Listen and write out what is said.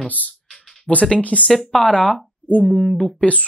Você tem que separar o mundo pessoal.